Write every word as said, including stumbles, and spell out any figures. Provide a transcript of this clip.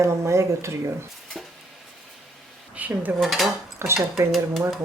Mayalanmaya götürüyorum. Şimdi burada kaşar peynirim var.